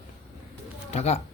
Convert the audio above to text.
ဒါက